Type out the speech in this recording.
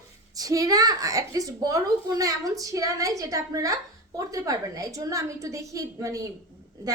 ছেঁড়া অ্যাটলিস্ট বড় কোনো এমন ছেঁড়া নাই যেটা আপনারা পরতে পারবেন না। এই জন্য আমি একটু দেখি মানে।